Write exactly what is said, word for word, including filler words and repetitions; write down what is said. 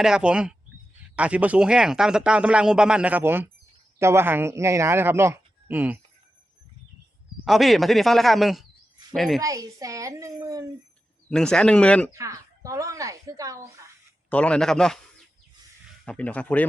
นะครับผม อาจสิบ่สูงแห้งตามตามตำรางงูบามันนะครับผมแต่ว่าห่างไงหนานะครับเนาะอืมเอาพี่มาที่นี่ฟังราคามึง แม่นี่ เปิดไว้แสนหนึ่งหมื่น หนึ่งแสนหนึ่งหมื่น ค่ะต่อรองไหนคือเก่าค่ะ ต่อรองเลยนะครับเนาะเอาพี่น้องครับผู้ใด